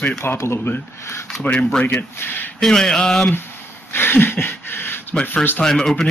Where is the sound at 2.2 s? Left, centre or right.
Left.